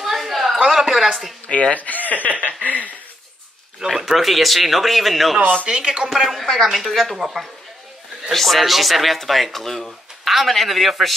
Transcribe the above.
¿Cuándo lo quebraste? Yeah. I broke it yesterday. Nobody even knows. No, tienen que comprar un pegamento, dile a tu papá. She said we have to buy a glue. I'm gonna end the video for